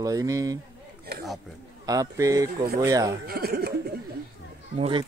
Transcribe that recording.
Kalau ini Ape. Ape Kogoya. Murid.